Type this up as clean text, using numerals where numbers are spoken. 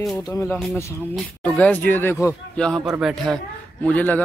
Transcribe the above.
वो तो मिला हमें सामने। तो गैस ये देखो यहाँ पर बैठा है, मुझे लगा।